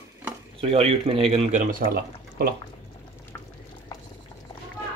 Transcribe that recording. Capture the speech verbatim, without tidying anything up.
Så jag har gjort min egen garam masala. Kolla.